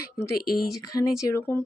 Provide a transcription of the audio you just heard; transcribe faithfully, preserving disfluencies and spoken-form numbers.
কিন্তু এইখানে যেরকম।